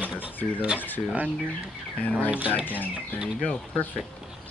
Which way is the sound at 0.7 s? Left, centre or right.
Left.